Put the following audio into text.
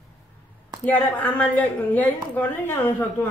ल्याएर आमा ल्याइदिनु, कसले ल्याउन सक्छु?